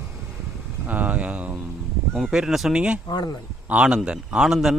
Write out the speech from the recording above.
உங்கள் பேர் என்ன சொன்னீங்க? ஆனந்தன். ஆனந்தன். ஆனந்தன்.